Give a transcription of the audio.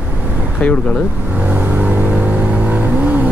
കൈ കൊടുക്കാണ്.